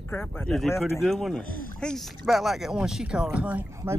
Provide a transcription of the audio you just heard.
Crap about that. Is he a pretty good one? He's about like that one she caught, I think. Maybe.